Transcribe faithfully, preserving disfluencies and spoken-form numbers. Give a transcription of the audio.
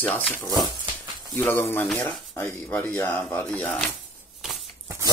Se provarà. Io la hago a mi manera, ahí varía, varía.